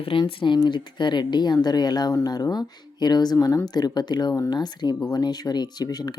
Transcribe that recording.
Friends, నేను రితికా రెడ్డి. అందరూ ఎలా ఉన్నారు? ఈరోజు మనం తిరుపతిలో ఉన్న శ్రీ భువనేశ్వరి ఎగ్జిబిషన్కి.